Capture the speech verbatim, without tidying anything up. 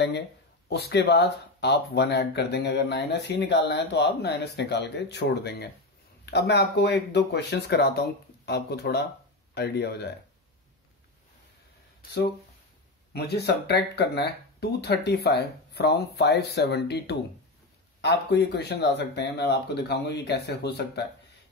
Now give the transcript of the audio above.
लेंगे, उसके बाद आप वन ऐड कर देंगे। अगर नाइन एस ही निकालना है तो आप नाइन एस निकाल के छोड़ देंगे। अब मैं आपको एक दो क्वेश्चंस कराता हूं, आपको थोड़ा आइडिया हो जाए। सो, मुझे सब्ट्रैक्ट करना है two thirty five from five seventy two. आपको ये क्वेश्चंस आ सकते हैं, मैं आपको दिखाऊंगा कि कैसे हो सकता है।